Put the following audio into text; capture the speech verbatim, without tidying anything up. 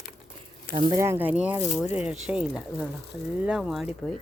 തമ്പുരാൻ കനിയാതെ ഒരു രക്ഷയില്ല. ഇതുണ്ടോ, എല്ലാം വാടിപ്പോയി.